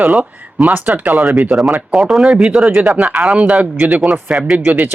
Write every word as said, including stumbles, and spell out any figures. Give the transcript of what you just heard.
হলো মাস্টার্ড কালারের ভিতরে, মানে কটনের ভিতরে যদি আপনার আরামদায়ক যদি কোনো ফ্যাব্রিক যদি।